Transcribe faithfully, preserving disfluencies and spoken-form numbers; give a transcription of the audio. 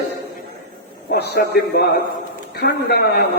পাঁচ সাত দিন বাদ ঠান্ডা।